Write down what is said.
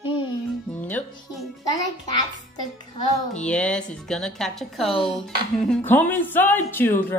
Nope. He's gonna catch the cold. Yes, he's gonna catch a cold. Come inside, children.